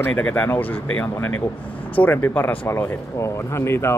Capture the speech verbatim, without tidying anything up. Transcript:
Niitä, ketä nousi sitten ihan tuonne niinku suurempiin parrasvaloihin? Onhan niitä.